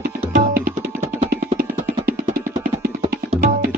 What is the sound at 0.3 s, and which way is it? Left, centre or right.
Music, right.